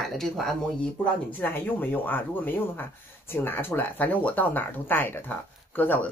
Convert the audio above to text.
买了这款按摩仪，不知道你们现在还用没用啊？如果没用的话，请拿出来，反正我到哪儿都带着它，搁在我的。